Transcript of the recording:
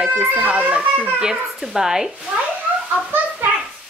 We still have like few gifts to buy. Why you have upper pants?